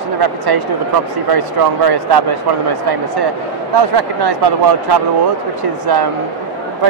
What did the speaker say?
The reputation of the property very strong, very established, one of the most famous here. That was recognised by the World Travel Awards, which is very